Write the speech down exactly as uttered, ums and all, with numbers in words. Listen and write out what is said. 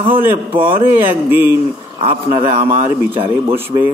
তাহলে পরে একদিন আপনারা আমার বিচারে বসবেন।